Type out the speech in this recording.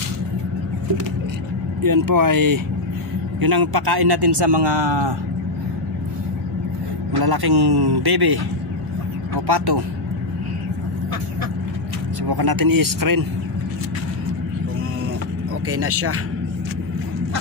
Yun po ay yun ang pakain natin sa mga malalaking baby o pato. Subukan natin i-screen kung okay na siya.